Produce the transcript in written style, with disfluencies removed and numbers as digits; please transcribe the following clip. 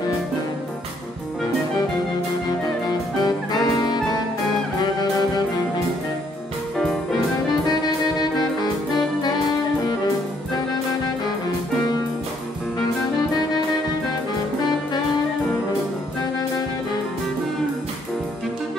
(no speech)